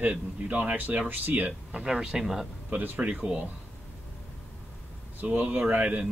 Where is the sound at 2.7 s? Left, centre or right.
Right.